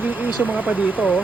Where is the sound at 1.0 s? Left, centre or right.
Right.